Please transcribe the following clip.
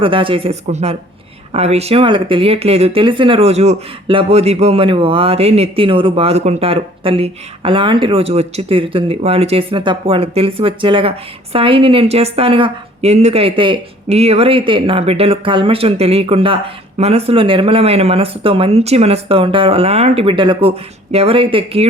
వృధా చేసేసుకుంటున్నారు. ఆ విషయం వాళ్ళకి తెలియట్లేదు. తెలిసిన రోజు లబోదిబోమని వారే నెత్తి నోరు బాదుకుంటారు. తల్లి, అలాంటి రోజు వచ్చి తీరుతుంది. వాళ్ళు చేసిన తప్పు వాళ్ళకి తెలిసి వచ్చేలాగా సాయిని నేను చేస్తానుగా. ఎందుకైతే ఎవరైతే నా బిడ్డలు కల్మషం తెలియకుండా మనసులో నిర్మలమైన మనస్సుతో మంచి మనసుతో ఉంటారో అలాంటి బిడ్డలకు ఎవరైతే కీడు